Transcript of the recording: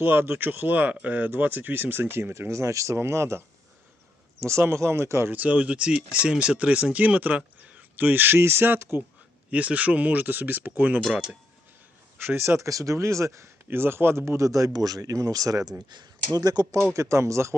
До чохла 28 см. Не знаю, чи це вам треба. Но саме головне, кажу, це ось до ці 73 см, то есть 60-ку, якщо що, можете собі спокійно брати. 60-ка сюди влізе, і захват буде, дай Боже, именно всередині. Ну, для копалки там захват.